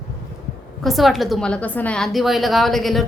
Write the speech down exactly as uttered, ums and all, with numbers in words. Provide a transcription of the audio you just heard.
कसं वाटलं तुम्हाला, कसं नाही? आणि दिवाळीला गावाला गेल्यावर.